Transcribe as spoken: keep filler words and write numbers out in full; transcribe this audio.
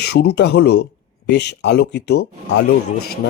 শুরুটা হলো বেশ আলোকিত আলোর রোশনাই।